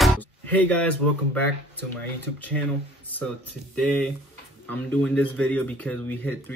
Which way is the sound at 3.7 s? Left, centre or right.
Centre.